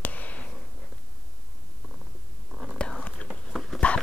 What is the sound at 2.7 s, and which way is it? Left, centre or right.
Whispering, centre.